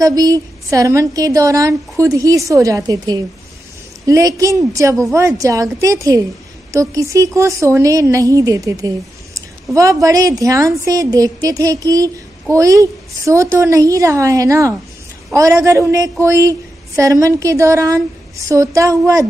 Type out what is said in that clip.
कभी सरमन के दौरान खुद ही सो जाते थे, लेकिन जब वह जागते थे तो किसी को सोने नहीं देते थे। वह बड़े ध्यान से देखते थे कि कोई सो तो नहीं रहा है ना, और अगर उन्हें कोई सरमन के दौरान सोता हुआ।